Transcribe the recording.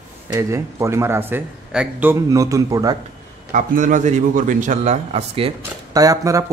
এই যে পলিমার আছে, একদম নতুন প্রোডাক্ট, আপনাদের মাঝে রিভিউ করবে ইনশাল্লাহ আজকে। তাই আপনারা।